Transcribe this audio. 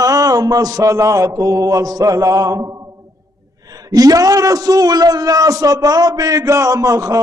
الصلاة والسلام۔ یا رسول الله، سبا بیګا.